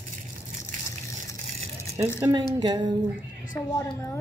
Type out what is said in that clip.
There's the mango. It's a watermelon.